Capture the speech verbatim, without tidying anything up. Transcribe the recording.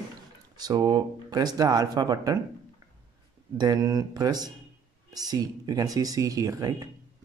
So press the alpha button, then press C. You can see C here, right?